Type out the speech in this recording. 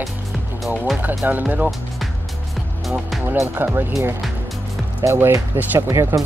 You can go one cut down the middle, one other cut right here. That way, this chunk right here comes